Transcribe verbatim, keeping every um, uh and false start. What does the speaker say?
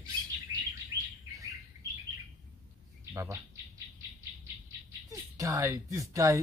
Baba, this guy, this guy.